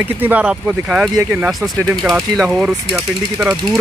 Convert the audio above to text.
कितनी बार आपको दिखाया भी है कि नेशनल स्टेडियम कराची, लाहौर या पिंडी की तरह दूर।